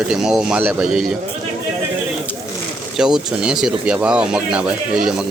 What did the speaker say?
મોવો માલે ભાઈ, જોઈ લો. 1480 રૂપિયા ભાવ મગના ભાઈ, જોઈ લો મગના.